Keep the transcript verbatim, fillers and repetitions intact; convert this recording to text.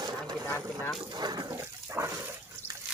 น้ำกินน้ำกินน้ำ